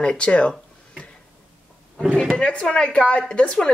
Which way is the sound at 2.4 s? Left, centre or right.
Centre.